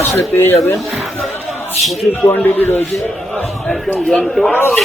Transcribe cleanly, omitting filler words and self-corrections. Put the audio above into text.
আসলে পেয়ে যাবেন, প্রচুর কোয়ান্টিটি রয়েছে, একদম জ্যান্ত।